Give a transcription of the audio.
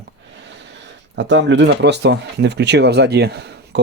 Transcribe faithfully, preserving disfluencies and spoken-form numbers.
А там людина просто не включила взаді.